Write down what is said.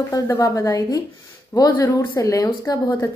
कल दवा बताई थी वो ज़रूर से लें, उसका बहुत अच्छा।